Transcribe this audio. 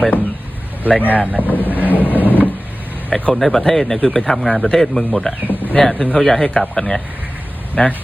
เป็นแรงงานนะ แต่คนในประเทศเนี่ยคือไปทำงานประเทศมึงหมดอ่ะเนี่ยถึงเขาอยากให้กลับกันไง นะ